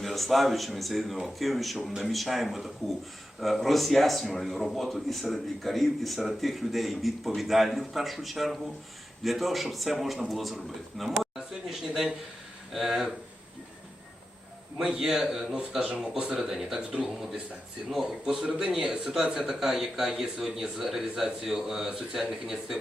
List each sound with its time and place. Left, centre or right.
0.0 s a man's voice: centre
14.8 s speech: centre
16.1 s speech: centre
16.4 s a man's voice: centre